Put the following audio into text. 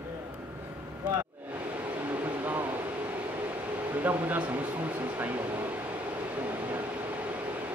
真的不知道，回到不知道什么数值才有啊，这玩意儿。